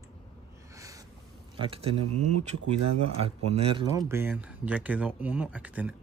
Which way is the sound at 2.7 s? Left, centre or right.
Right.